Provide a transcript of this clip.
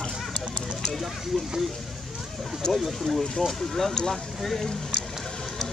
ទៅយ៉ាប់ខ្លួនពីដូចវាស្រួលដកទឹកឡើងកន្លះទេ។